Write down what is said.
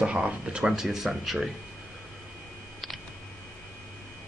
Half of the 20th century.